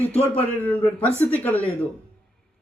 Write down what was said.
తోడ్పడేటటువంటి పరిస్థితి ఇక్కడ లేదు.